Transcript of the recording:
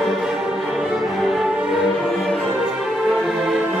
(no speech)